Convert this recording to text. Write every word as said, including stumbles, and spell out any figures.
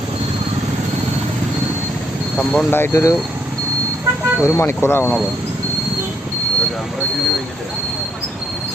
സംഭവം ഉണ്ടായിട്ടൊരു ഒരു മണിക്കൂറാവണുള്ളൂ.